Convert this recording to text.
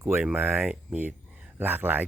กล้วยไม้มีหลากหลาย